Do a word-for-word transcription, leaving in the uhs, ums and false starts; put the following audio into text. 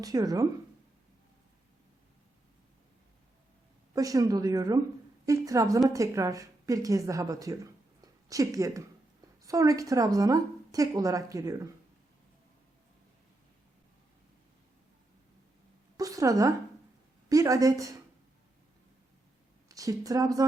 Batıyorum. Başını doluyorum. İlk trabzana tekrar bir kez daha batıyorum. Çift girdim. Sonraki trabzana tek olarak giriyorum. Bu sırada bir adet çift trabzan.